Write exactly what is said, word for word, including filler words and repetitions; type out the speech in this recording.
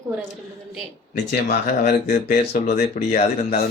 கூற விரும்புகின்றேன். நிச்சயமாக அவருக்கு பெயர் சொல்வதே புரியாது, இருந்தாலும்.